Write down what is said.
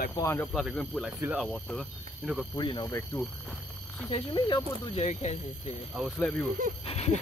Like 400 plus, I go and put like fill up water. You know, got put it in our bag too. She can maybe you put two jerry cans instead. I will slap you.